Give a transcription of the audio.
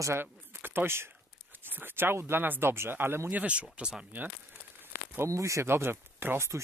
Że ktoś chciał dla nas dobrze, ale mu nie wyszło czasami, nie? Bo mówi się, dobrze, prostuj.